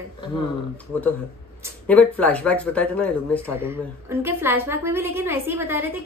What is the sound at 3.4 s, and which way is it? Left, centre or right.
A woman's voice, centre.